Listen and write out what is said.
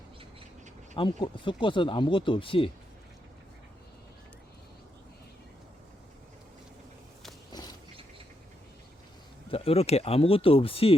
암꽃, 수꽃은 아무것도 없이, 자, 이렇게 아무것도 없이.